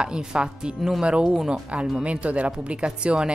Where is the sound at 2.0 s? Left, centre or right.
Right.